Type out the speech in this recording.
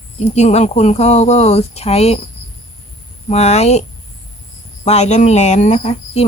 จริงๆ บางคนเขาก็ใช้ ไม้ ปลายแหลมๆนะคะจิ้ม